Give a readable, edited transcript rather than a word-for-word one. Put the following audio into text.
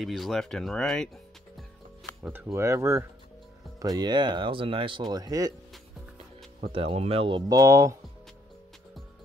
Babies left and right with whoever. But yeah, that was a nice little hit with that LaMelo Ball.